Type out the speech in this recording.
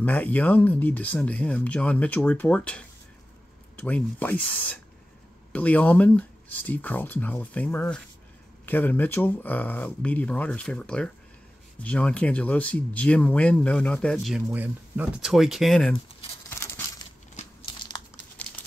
Matt Young, I need to send to him. John Mitchell Report. Dwayne Bice. Billy Allman. Steve Carlton, Hall of Famer. Kevin Mitchell, Media Marauder's favorite player. John Cangelosi. Jim Wynn. No, not that Jim Wynn. Not the toy cannon.